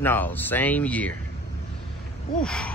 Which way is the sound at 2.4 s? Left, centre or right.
Centre.